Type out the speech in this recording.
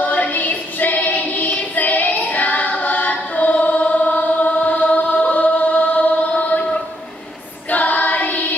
Лист пшеницы золотой.